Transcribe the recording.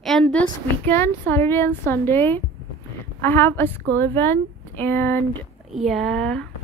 And this weekend, Saturday and Sunday, I have a school event, and yeah.